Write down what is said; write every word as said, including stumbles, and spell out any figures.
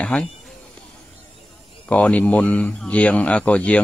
ហើយក៏និមន្តយាងក៏យាង។